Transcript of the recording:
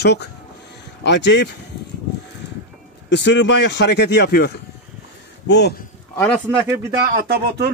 Çok acayip ısırma hareketi yapıyor. Bu arasındaki bir daha ahtapotun.